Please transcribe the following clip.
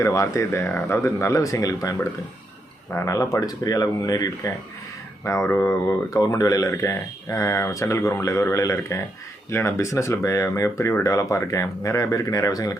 வார்த்தையை அதாவது நல்ல விஷயங்களுக்கு பயன்படுத்து. நான் நல்லா படித்து பெரிய அளவுக்கு முன்னேறி இருக்கேன், நான் ஒரு கவர்மெண்ட் வேலையில் இருக்கேன், சென்ட்ரல் கவர்மெண்ட்டில் ஏதோ ஒரு வேலையில் இருக்கேன், இல்லை நான் பிஸ்னஸில் மிகப்பெரிய ஒரு டெவலப்பாக இருக்கேன், நிறையா பேருக்கு நிறையா விஷயங்கள்.